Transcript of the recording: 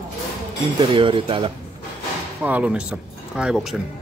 Interiööri täällä Falunissa kaivoksen.